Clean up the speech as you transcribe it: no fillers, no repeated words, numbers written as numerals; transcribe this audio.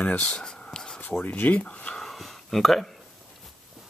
Minus 40G. Okay.